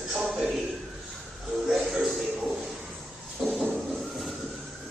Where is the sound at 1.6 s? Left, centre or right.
Centre.